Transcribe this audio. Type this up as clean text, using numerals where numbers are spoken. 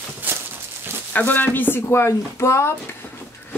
À ton avis, c'est quoi? Une pop?